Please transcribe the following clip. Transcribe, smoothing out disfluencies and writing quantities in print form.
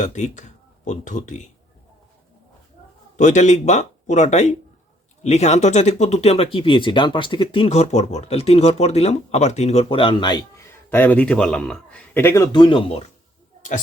আন্তর্জাতিক পদ্ধতি। তো এটা লিখবা পুরাটাই লিখে আন্তর্জাতিক পদ্ধতি আমরা কি পেয়েছি, ডান পাশ থেকে 3 ঘর পর পর, তাহলে 3 ঘর পর দিলাম, আবার 3 ঘর পরে আর নাই, তাই আমি দিতে পারলাম না। এটা গেল 2 নম্বর।